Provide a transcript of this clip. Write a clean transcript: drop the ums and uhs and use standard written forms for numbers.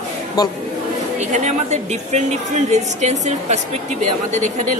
বল। এখানে আমাদের different different রেজিস্ট্যান্সের পার্সপেক্টিভে আমাদের এখানে।